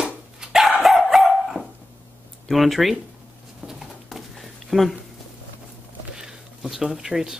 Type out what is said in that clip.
You want a treat? Come on. Let's go have a treat.